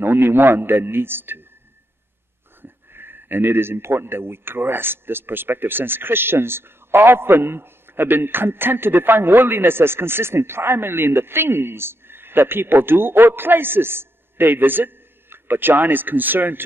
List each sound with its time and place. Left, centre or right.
0.0 s speech: right
2.6 s speech: right